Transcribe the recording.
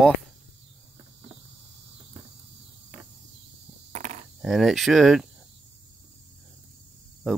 Off, and it should